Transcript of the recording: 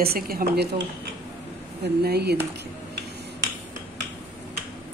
जैसे कि हमने तो करना है। ये देखिए।